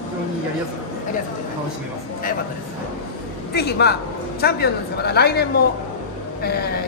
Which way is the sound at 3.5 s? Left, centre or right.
Left.